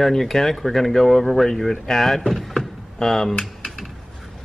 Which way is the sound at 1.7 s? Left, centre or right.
Centre.